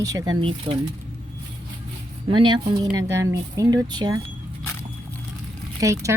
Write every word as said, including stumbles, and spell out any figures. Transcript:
Siya gamiton. Mo ni akong ginagamit. Nindot siya. Kay.